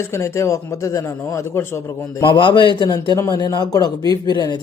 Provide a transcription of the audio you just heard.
వేసుకుని అయితే ఒక ముద్ద తిన్నాను, అది కూడా సూపర్ గా ఉంది. మా బాబాయ్ అయితే నన్ను తినమని నాకు కూడా ఒక బీఫ్ బిర్యానీ.